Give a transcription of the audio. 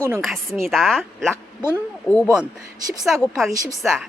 는 같습니다. 락분 5번 14 곱하기 14.